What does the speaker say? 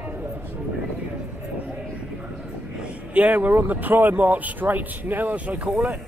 Yeah, we're on the Primark Straight now, as they call it.